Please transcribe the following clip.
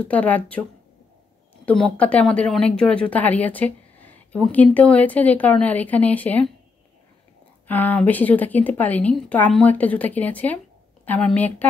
জুতার রাজ্য। তো মক্কাতে আমাদের অনেক জোড়া জুতা হারিয়েছে এবং কিনতেও হয়েছে, যে কারণে আর এখানে এসে বেশি জুতা কিনতে পারিনি। তো আম্মু একটা জুতা কিনেছে, আমার মেয়ে একটা।